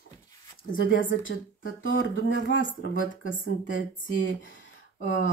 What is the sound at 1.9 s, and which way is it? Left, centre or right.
Speech, left.